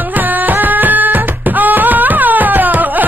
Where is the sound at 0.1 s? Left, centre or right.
Right.